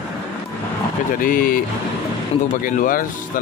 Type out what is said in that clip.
Oke, jadi untuk bagian luar